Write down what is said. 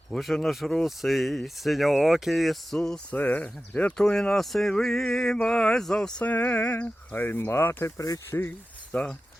Боже наш русий, синьоокий Ісусе, рятуй нас і вибач за все, хай мати пречиста.